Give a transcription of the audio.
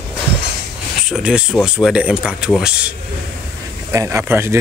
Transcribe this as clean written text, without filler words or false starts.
So this was where the impact was, and apparently.